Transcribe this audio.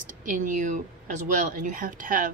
In you as well, and you have to have